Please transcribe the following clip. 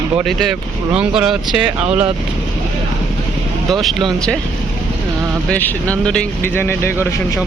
বডিতে রং করা হচ্ছে আওলাদ 10 লঞ্চে। বেশ নান্দনিক ডিজাইনের ডেকোরেশন।